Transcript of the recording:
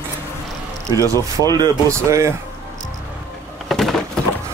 Wieder so voll der Bus, ey.